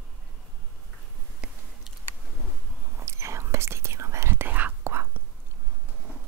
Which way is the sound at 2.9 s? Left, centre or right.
Right.